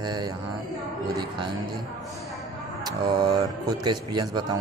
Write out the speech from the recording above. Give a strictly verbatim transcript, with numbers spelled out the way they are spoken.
है यहाँ, वो दिखाएंगे और ख़ुद का एक्सपीरियंस बताऊँ।